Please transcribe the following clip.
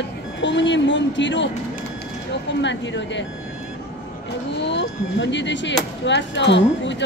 본인 몸 뒤로 조금만 뒤로 이제. 그리고 던지듯이 좋았어. 9.